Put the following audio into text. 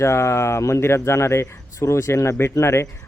मंदिरात जाणार आहे, सुरवसे यांना भेटणार आहे.